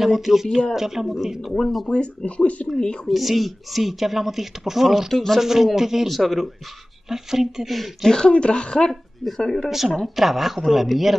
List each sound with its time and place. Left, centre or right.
0.0 s speech: centre
1.5 s speech: centre
1.9 s speech: left
3.1 s speech: centre
5.1 s speech: centre
5.4 s speech: centre
8.1 s speech: left
9.7 s speech: centre